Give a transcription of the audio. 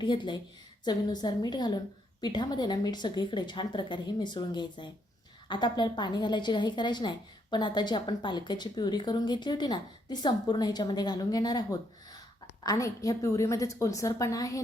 घेतलं आहे. चवीनुसार मीठ घालून पिठामध्ये ना मीठ सगळीकडे छान प्रकारे हे मिसळून घ्यायचं आहे. आता आपल्याला पाणी घालायची घाई करायची नाही, पण आता जी आपण पालकाची प्युरी करून घेतली होती ना, ती संपूर्ण ह्याच्यामध्ये घालून घेणार आहोत. आणि ह्या प्युरीमध्येच ओलसरपणा आहे.